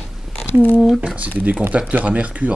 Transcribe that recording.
C'était des contacteurs à mercure.